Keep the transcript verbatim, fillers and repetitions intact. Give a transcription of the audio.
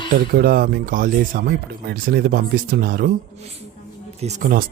Doctor కూడా మేము call చేసాము. ఇప్పుడు మెడిసిన్ అయితే పంపిస్తున్నారు, తీసుకుని వస్తాం.